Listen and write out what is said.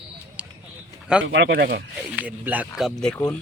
এই যে black cup দেখুন।